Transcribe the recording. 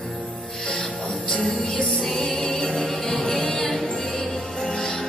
What do you see in me?